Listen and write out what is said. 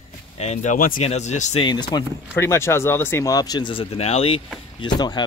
And once again, as I was just saying, this one pretty much has all the same options as a Denali. You just don't have